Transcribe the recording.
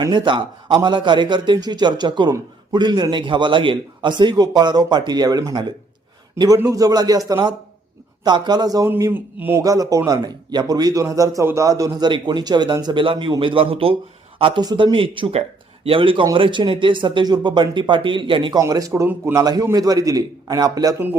अन्यथा आम्हाला कार्यकर्त्यांशी चर्चा करून पुढील निर्णय घ्यावा लागेल, असंही गोपाळराव पाटील यावेळी म्हणाले. निवडणूक जवळ आली असताना ताकाला जाऊन मी मोगा लपवणार नाही. यापूर्वी 2014, 2019च्या विधानसभेला मी उमेदवार होतो. आता सुद्धा मी इच्छुक आहे. यावेळी काँग्रेसचे नेते सतेज उर्फ बंटी पाटील यांनी काँग्रेसकडून कुणालाही उमेदवारी दिली आणि आपल्यातून.